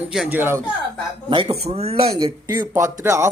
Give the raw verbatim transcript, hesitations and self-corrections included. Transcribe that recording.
அஞ்சு அஞ்சு ஆகுது. நைட்டு ஃபுல்லாக இங்கே டிவி பார்த்துட்டு ஆஃப்.